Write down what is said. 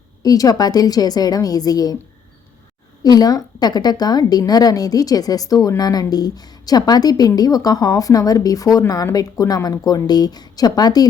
ఈ చపాతీలు చేసేయడం ఈజీయే. ఇలా టకటక డిన్నర్ అనేది చేసేస్తూ ఉన్నానండి. చపాతీ పిండి ఒక half an hour before నానబెట్టుకున్నామనుకోండి, chapati.